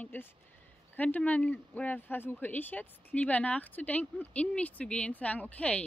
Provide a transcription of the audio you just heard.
Das könnte man, oder versuche ich jetzt, lieber nachzudenken, in mich zu gehen, zu sagen, okay,